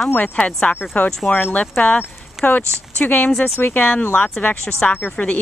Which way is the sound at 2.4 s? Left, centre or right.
Centre.